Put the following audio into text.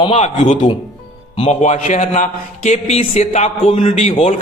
આવ્યું હતું. મહુવા શહેરના કેપી સેતા કોમ્યુનિટી હોલ.